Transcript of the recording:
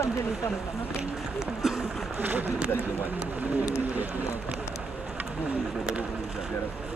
Нельзя снимать. Ну, нельзя, дорогу нельзя.